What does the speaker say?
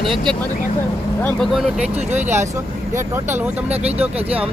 અને એક્ઝેક્ટ મારી પાસે રામ ભગવાનનું સ્ટેચ્યુ જોઈ રહ્યા છો. તે ટોટલ હું તમને કહી દઉં કે જે.